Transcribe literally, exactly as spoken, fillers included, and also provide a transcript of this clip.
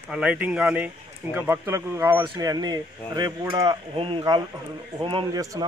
Lighting కానీ ఇంకా భక్తులకు కావాల్సినవి అన్నీ రేపు కూడా హోమం కాల్ హోమం చేస్తున్నాం.